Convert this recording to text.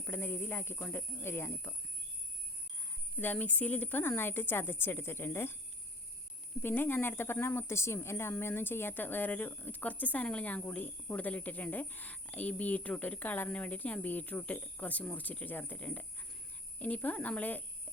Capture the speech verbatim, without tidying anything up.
പ്പെടുന്ന രീതിയിലാക്കിക്കൊണ്ട് വരികയാണിപ്പോൾ. ഇതാ മിക്സിയിൽ ഇതിപ്പോൾ നന്നായിട്ട് ചതച്ചെടുത്തിട്ടുണ്ട്. പിന്നെ ഞാൻ നേരത്തെ പറഞ്ഞ മുത്തശ്ശിയും എന്റെ അമ്മയൊന്നും ചെയ്യാത്ത വേറൊരു കുറച്ച് സാധനങ്ങൾ ഞാൻ കൂടി കൂടുതലിട്ടിട്ടുണ്ട്. ഈ ബീട്രൂട്ട് ഒരു കളറിന് വേണ്ടിയിട്ട് ഞാൻ ബീട്രൂട്ട് കുറച്ച് മുറിച്ചിട്ട് ചേർത്തിട്ടുണ്ട്. ഇനിയിപ്പോൾ നമ്മൾ.